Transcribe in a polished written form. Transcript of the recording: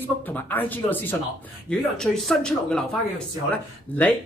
同埋 IG 嗰度私信我。如果有最新出爐嘅樓花嘅時候咧，你。